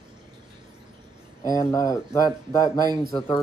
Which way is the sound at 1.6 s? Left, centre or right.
Centre.